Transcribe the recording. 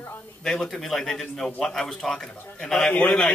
They looked at me like they didn't know what I was talking about. And then I ordered.